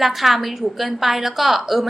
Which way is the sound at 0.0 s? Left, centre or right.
Centre.